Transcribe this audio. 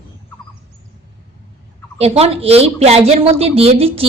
এখন এই পেঁয়াজের মধ্যে দিয়ে দিচ্ছি।